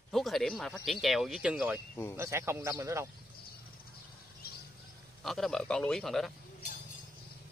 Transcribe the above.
Thuốc thời điểm mà phát triển chèo dưới chân rồi, nó sẽ không đâm mình nữa đâu. Đó, cái đó bà con lưu ý phần đó đó.